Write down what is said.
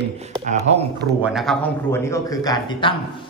ห้องครัวนะครับ ห้องครัวนี้ก็คือการติดตั้ง